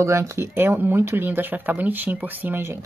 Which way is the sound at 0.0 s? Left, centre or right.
Right.